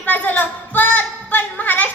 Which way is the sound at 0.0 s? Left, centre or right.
Left.